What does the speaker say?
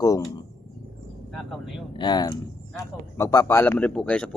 Kong. Nakaw na yun. Yan. Nakaw. Magpapaalam rin po kayo sa